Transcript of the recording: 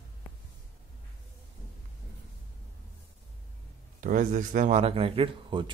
तो गाइस देख सकते हैं हमारा कनेक्टेड हो चुका।